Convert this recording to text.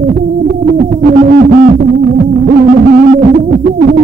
علم دین۔